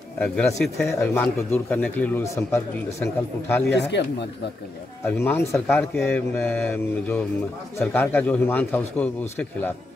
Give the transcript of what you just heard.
ग्रसित है। अभिमान को दूर करने के लिए लोग संकल्प उठा लिया है। किसके अभिमान की बात कर रहे हैं? अभिमान सरकार के, जो सरकार का जो अभिमान था उसको, उसके खिलाफ।